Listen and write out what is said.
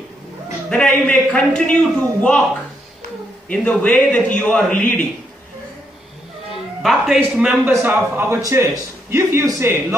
that I may continue to walk in the way that you are leading. Baptized members of our church, if you say,